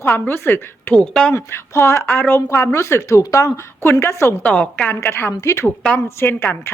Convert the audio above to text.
ความรู้สึกถูกต้อง พออารมณ์ความรู้สึกถูกต้อง คุณก็ส่งต่อการกระทำที่ถูกต้องเช่นกันค่ะ